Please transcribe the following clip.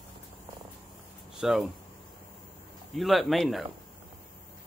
So, you let me know.